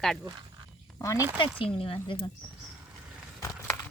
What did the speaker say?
কাটবো। অনেকটা চিংড়ি মাছ দেখুন।